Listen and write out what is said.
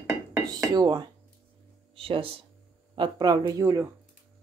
Все. Сейчас отправлю Юлю.